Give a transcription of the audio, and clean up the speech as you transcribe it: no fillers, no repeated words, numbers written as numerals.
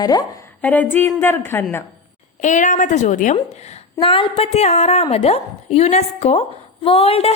ആര്? രജീന്ദർ ഖന്ന. ഏഴാമത്തെ ചോദ്യം, 46ാമത് യുനെസ്കോ വേൾഡ്